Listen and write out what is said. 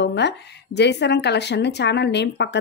Jaicharan collection channel name பக்கத்தில்.